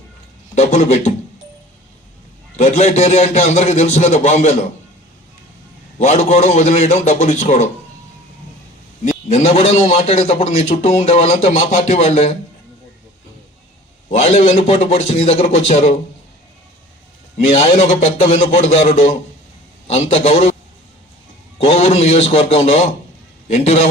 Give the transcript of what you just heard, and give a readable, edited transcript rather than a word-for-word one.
డబ్బులు పెట్టి. Red light area అంటే అందరికీ తెలుసు కదా బాంబేలో. వాడుకోవడం, వదిలేయడం, డబ్బులు ఇచ్చుకోవడం. నిన్న కూడా నువ్వు మాట్లాడేటప్పుడు నీ చుట్టూ ఉండే వాళ్ళంతా మా పార్టీ వాళ్ళే. వాళ్ళే వెన్నుపోటు పొడిచి నీ దగ్గరకు వచ్చారు. మీ ఆయన ఒక పెద్ద వెన్నుపోటుదారుడు. అంత గౌరవ కోవూరు నియోజకవర్గంలో ఎన్టీ రామ.